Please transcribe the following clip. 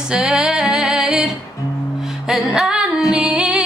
Said, and I need.